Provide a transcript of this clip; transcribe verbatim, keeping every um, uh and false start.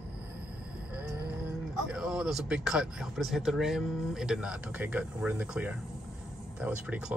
And, oh, that was a big cut. I hope it doesn't hit the rim. It did not. Okay, good. We're in the clear. That was pretty close.